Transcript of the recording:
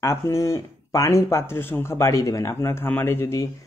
আপনি পানির পাত্রের সংখ্যা বাড়িয়ে দেবেন। আপনার খামারে যদি